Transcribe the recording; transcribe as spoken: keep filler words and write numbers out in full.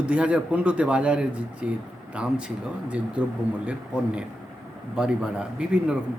দুই হাজার পনেরোতে বাজারের যে দাম ছিল, যে দ্রব্যমূল্যের পণ্যের বাড়ি ভাড়া বিভিন্ন রকম।